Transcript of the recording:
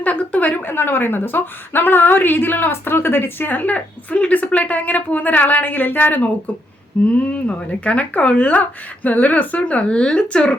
അകത്ത് വരും എന്നാണ് പറയുന്നത്. സോ നമ്മൾ ആ ഒരു രീതിയിലുള്ള വസ്ത്രമൊക്കെ ധരിച്ച് നല്ല ഫുൾ ഡിസിപ്ലിനായിട്ട് അങ്ങനെ പോകുന്ന ഒരാളാണെങ്കിൽ എല്ലാവരും നോക്കും, ഓനക്കണക്കുള്ള നല്ല രസമുണ്ട്, നല്ല.